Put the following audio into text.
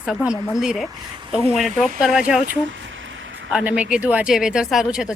સભામાં મંદિરે, તો હું એને ડ્રોપ કરવા જાઉં છું. અને મેં કીધું આજે વેધર સારું છે તો.